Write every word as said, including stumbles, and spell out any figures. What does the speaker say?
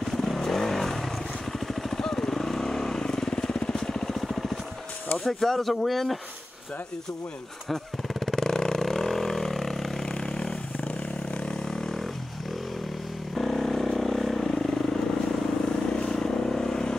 I'll take that as a win. That is a win.